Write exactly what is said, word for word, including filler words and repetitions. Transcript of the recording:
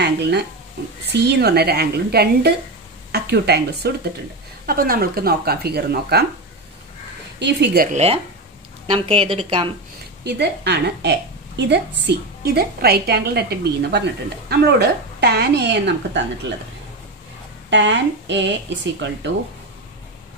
ആംഗിളിന് C എന്ന് പറഞ്ഞ ഒരു ആംഗിളും രണ്ട് അക്യൂട്ട് ആംഗിൾസും എടുത്തിട്ടുണ്ട്. അപ്പോൾ നമ്മൾക്ക് നോക്കാം, ഫിഗർ നോക്കാം. ഈ ഫിഗറിൽ നമുക്ക് ഏതെടുക്കാം? ഇത് ആണ് എ, ഇത് സി, ഇത് right angle at B എന്ന് പറഞ്ഞിട്ടുണ്ട്. നമ്മളോട് ടാൻ എ എന്ന് നമുക്ക് തന്നിട്ടുള്ളത്. Tan A is equal to